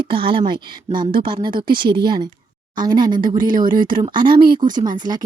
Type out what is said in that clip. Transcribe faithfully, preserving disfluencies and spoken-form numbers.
കാലമായി. നന്ദു പറഞ്ഞതൊക്കെ ശരിയാണ്. അങ്ങനെ അനന്തപുരിയിലെ ഓരോരുത്തരും അനാമികയെക്കുറിച്ച് മനസ്സിലാക്കി.